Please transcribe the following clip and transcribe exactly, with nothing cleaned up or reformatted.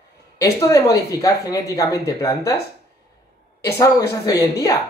Esto de modificar genéticamente plantas es algo que se hace hoy en día.